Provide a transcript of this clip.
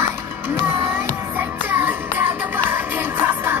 My 살짝 다가와. Can't cross my.